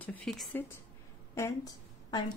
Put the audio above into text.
To fix it, and I'm